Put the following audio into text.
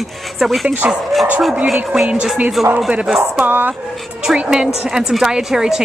So we think she's a true beauty queen, just needs a little bit of a spa treatment and some dietary change.